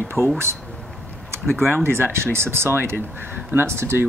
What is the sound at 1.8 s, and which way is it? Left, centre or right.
Speech, right.